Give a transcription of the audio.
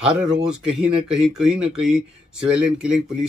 हर रोज कहीं ना कहीं, कहीं ना कहीं civilian killing, police.